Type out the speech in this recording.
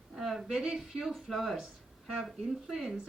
Very few flowers have influenced.